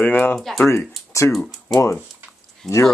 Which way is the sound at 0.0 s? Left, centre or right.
Left.